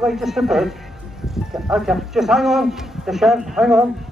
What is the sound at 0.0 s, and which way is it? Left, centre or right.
A man's voice, centre.